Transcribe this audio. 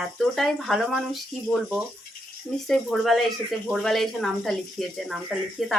এতটাই ভালো মানুষ কি বলবো। নিশ্চয়ই ভোরবেলা এসেছে, ভোরবেলা এসে নামটা লিখিয়েছে, নামটা লিখিয়ে।